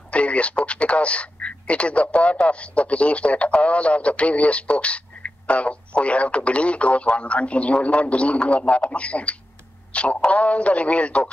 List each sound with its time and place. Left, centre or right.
0.1 s a man's voice: left